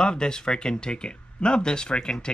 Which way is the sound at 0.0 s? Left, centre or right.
Left.